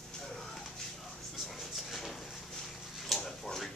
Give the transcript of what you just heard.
This one is. All that Puerto Rican.